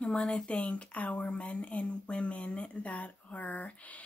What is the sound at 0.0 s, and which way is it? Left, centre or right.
Speech, left.